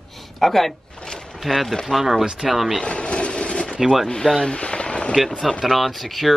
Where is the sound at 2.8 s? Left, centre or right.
Left.